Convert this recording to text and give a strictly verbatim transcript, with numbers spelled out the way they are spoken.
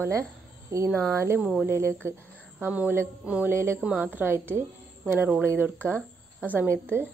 ഈ നാല് മൂലയിലേക്ക്, ആ മൂല മൂലയിലേക്ക് മാത്രമായിട്ട് ഇങ്ങനെ റോൾ ചെയ്ത് കൊടുക്കുക. ആ സമയത്ത്.